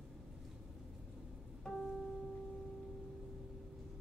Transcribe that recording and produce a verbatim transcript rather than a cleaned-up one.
(no speech)